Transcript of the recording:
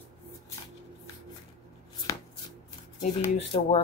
Maybe you used to work